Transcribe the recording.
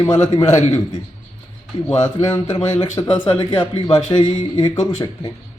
मला ती मिळालेली होती. ती वाचल्यानंतर माझ्या लक्षात असं आलं की आपली भाषा ही हे करू शकते.